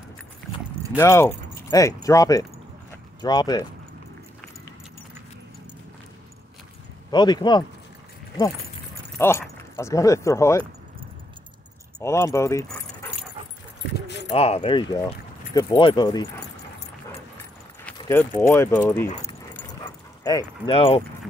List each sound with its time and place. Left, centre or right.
0.9 s speech: centre
7.1 s speech: centre
9.2 s speech: centre
12.0 s speech: centre
14.3 s speech: left
17.9 s keys jangling: centre
18.5 s speech: centre
19.0 s speech: left
19.8 s dog: centre